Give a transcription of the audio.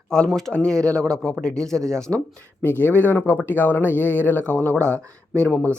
Almost అన్ని ఏరియాలో కూడా ప్రాపర్టీ డీల్స్ అయితే చేస్తున్నాం. మీకు ఏ విధమైన ప్రాపర్టీ కావాలన్నా, ఏ ఏరియాలో కావాలన్నా కూడా మీరు మమ్మల్ని.